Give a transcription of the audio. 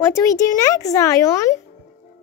What do we do next, Zion?